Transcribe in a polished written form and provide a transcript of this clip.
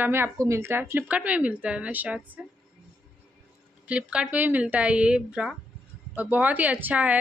में आपको मिलता है, फ्लिपकार्ट में भी मिलता है ना शायद से, फ्लिपकार्ट पे भी मिलता है ये ब्रा और बहुत ही अच्छा है।